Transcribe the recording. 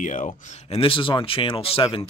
And this is on channel 17.